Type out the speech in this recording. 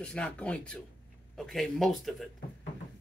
It's not going to. Okay, most of it.